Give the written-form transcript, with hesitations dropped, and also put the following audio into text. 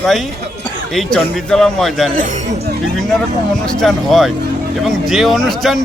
তাই এই চণ্ডীতলা ময়দানে বিভিন্ন রকম অনুষ্ঠান হয় এবং যে অনুষ্ঠান।